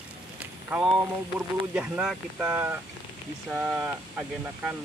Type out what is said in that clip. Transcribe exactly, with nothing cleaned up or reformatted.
Kalau mau berburu janda, kita bisa agendakan.